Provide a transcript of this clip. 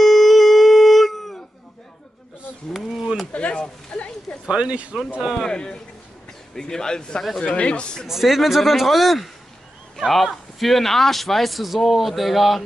Huhn. Fall nicht runter. Wegen dem alten Sack. Für nix. Statement zur Kontrolle? Ja, für den Arsch, weißt du so, Digga.